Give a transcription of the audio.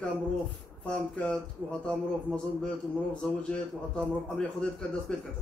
Mirov fam diket û heta mirov mezin bit û mirov zewicit û heta mirov emrê Xwedê diket dest pê diketin.